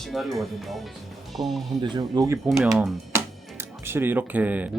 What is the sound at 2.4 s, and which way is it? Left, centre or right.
Speech, centre.